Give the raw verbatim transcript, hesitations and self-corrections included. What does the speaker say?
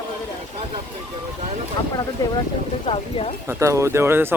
आपण आता देवळाच्या इकडे जाऊया. आता हो, देवळाच्या.